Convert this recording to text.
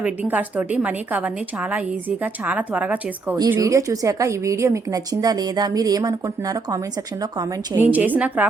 Wedding cards తోటి money కవర్ని చాలా ఈజీగా, చాలా త్వరగా చేసుకోవచ్చు. ఈ వీడియో చూశాక ఈ వీడియో మీకు నచ్చిందా లేదా, మీరు ఏమనుకుంటున్నారో కామెంట్ సెక్షన్లో కామెంట్ చేయండి. నేను చేసిన క్రాఫ్ట్.